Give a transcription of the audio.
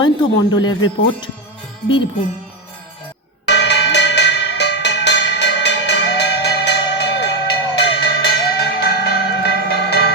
জয়ন্ত মণ্ডলের রিপোর্ট, বীরভূম।